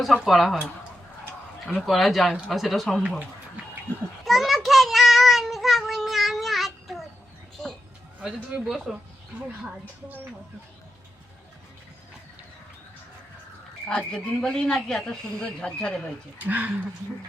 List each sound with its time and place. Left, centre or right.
0.0 s speech: centre
1.9 s speech: centre
4.3 s child singing: centre
8.2 s speech: centre
8.7 s speech: centre
14.1 s speech: centre
16.4 s speech: right